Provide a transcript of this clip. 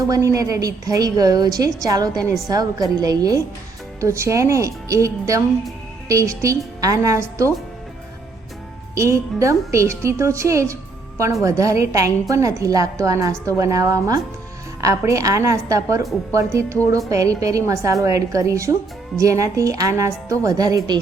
બનીને રેડી થઈ ગયો છે. ચાલો તેને સર્વ કરી લઈએ. તો છે ને એકદમ ટેસ્ટી આ નાસ્તો. એકદમ ટેસ્ટી તો છે જ, પણ વધારે ટાઈમ પણ નથી લાગતો આ નાસ્તો બનાવવામાં. આપણે આ નાસ્તા પર ઉપરથી થોડો પેરી પેરી મસાલો એડ કરીશું, જેનાથી આ નાસ્તો વધારે ટેસ્ટી.